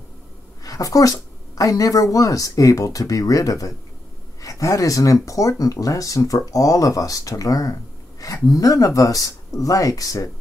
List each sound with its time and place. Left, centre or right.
0.7 s speech: left